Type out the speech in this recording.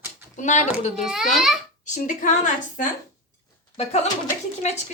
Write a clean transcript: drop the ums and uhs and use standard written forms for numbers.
Bunlar da burada dursun. Şimdi Kaan açsın. Bakalım buradaki kime çıkacak?